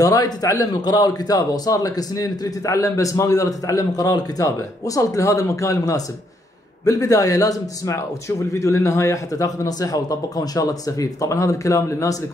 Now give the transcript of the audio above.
رايد تتعلم القراءة والكتابة وصار لك سنين تريد تتعلم بس ما قدرت تتعلم القراءة والكتابة، وصلت لهذا المكان المناسب. بالبداية لازم تسمع وتشوف الفيديو للنهاية حتى تاخذ النصيحة وتطبقها وإن شاء الله تستفيد. طبعا هذا الكلام للناس.